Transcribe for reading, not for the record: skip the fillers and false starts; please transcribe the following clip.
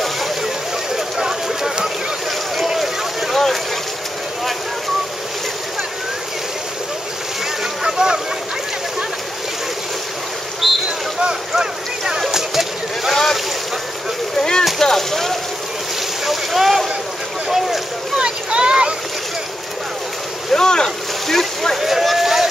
Your hands up. Come on, you guys. Get on him. Shoot.